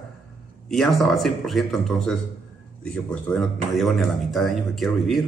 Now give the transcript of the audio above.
Y ya no estaba al 100%, entonces dije, pues todavía no llego ni a la mitad de años que quiero vivir.